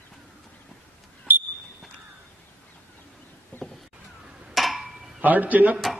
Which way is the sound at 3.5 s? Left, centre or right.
Left.